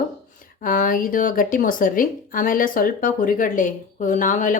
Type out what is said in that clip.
ಇದು ಗಟ್ಟಿ ಮೊಸರು ರೀ. ಆಮೇಲೆ ಸ್ವಲ್ಪ ಹುರಿಗಡಲೆ, ನಾವೆಲ್ಲ.